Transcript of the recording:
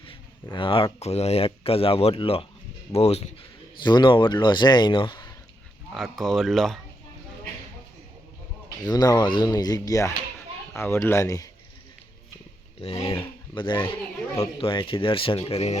આખો એક જ આ વડલો બહુ જૂનો વડલો છે એનો આખો વડલો, જૂનામાં જૂની જગ્યા આ વડલાની. ને બધા ભક્તો અહીંથી દર્શન કરીને.